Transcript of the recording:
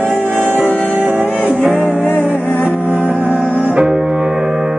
Yeah.